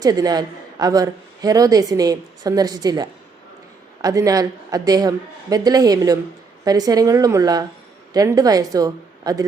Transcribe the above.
ച്ചതിനാൽ അവർ ഹെറോദേസിനെ സന്ദർശിച്ചില്ല. അതിനാൽ അദ്ദേഹം ബെത്ലഹേമിലും പരിസരങ്ങളിലുമുള്ള 2 വയസ്സോ അതിൽ.